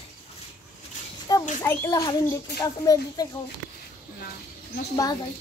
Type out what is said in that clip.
সাইকেলে হারিন দিতে তারপরে দিতে খাও। না। বাজাই।